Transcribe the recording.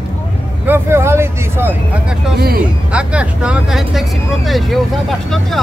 Meu filho, eu já lhe disse, olha, a questão é o seguinte, a questão é que a gente tem que se proteger, usar bastante